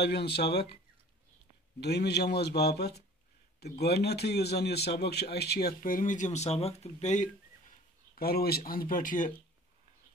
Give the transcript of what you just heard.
ہُنٛد سبق دوٚیمہِ جمٲژ باپتھ۔ تہٕ گۄڈٕنیتھٕے یُس زَن یہِ سبق چھُ، اَسہِ چھِ یَتھ پٔرمٕتۍ یِم سبق، تہٕ بیٚیہِ کَرو أسۍ اَنٛدٕ پٮ۪ٹھ یہِ۔